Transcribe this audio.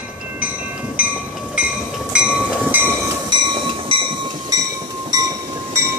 (no speech)